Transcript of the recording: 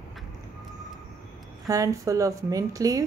Handful of mint leaves.